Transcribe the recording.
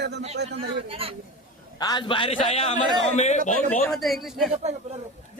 आज बारिश आया हमारे गांव में बहुत बहुत।